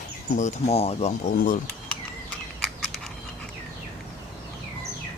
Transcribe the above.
មើលថ្មឲ្យបងប្អូនមើល។